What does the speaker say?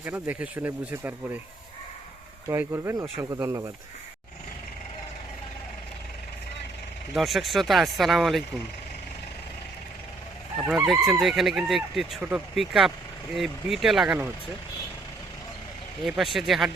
কেন দেখে শুনে বুঝে তারপরে ক্রয় করবেন। অসংখ্য ধন্যবাদ। দর্শক শ্রোতা, আসসালামু আলাইকুম। আপনারা দেখছেন যে এখানে কিন্তু একটি ছোট পিক আপ এই বিটে লাগানো হচ্ছে। এই পাশে যে হাড্ডি।